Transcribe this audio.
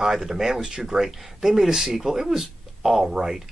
The demand was too great. They made a sequel. It was all right.